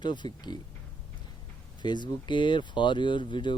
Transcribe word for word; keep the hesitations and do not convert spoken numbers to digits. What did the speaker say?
Topic কি? ফেসবুকের for your video.